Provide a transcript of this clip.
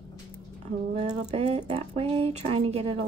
A little bit that way, trying to get it a